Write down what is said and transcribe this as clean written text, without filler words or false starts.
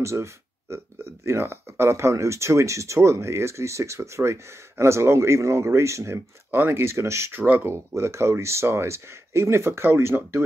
Of, you know, an opponent who's 2 inches taller than he is, because he's 6'3" and has a longer, even longer reach than him, I think he's going to struggle with Okolie's size. Even if Okolie's not doing